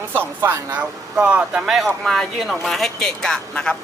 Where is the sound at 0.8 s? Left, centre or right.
Centre.